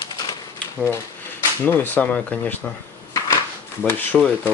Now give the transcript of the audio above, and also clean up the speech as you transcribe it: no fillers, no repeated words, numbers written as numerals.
Вот. Ну и самое, конечно, большое, это